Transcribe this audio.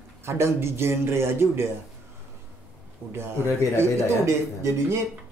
Kadang di genre aja udah Udah beda-beda ya. itu Udah jadinya.